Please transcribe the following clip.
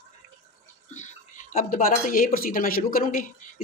अब दोबारा से यही प्रोसीजर मैं शुरू करूँगी।